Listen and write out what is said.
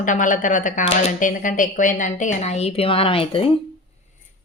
మళ్ళీ తర్వాత కావాలంటే, ఎందుకంటే ఎక్కువైందంటే ఇక నా ఈ పిమానం అవుతుంది.